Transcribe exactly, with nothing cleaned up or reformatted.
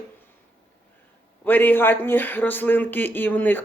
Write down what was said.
Варігатні рослинки, і в них.